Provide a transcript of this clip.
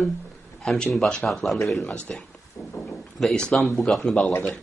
Həmçinin başqa haqları da verilməzdi. Və İslam bu qapını bağladı.